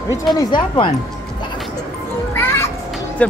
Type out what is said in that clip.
Which one is that one? It's a